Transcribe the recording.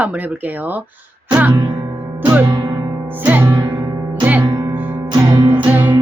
한번 해볼게요. 하나, 둘, 셋, 넷. 햇볕은.